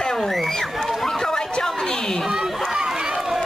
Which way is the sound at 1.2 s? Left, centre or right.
Centre.